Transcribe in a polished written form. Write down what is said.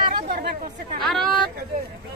Aro.